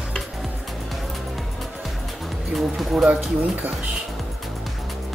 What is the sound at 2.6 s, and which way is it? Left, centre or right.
Speech, centre.